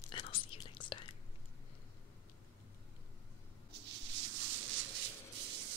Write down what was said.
And I'll see you next time.